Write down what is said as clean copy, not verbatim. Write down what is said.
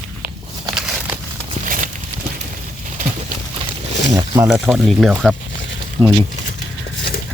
เนี่ยมาราธอนอีกแล้วครับ มื้อนี้